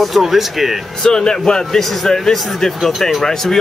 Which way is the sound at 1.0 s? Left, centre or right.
Centre.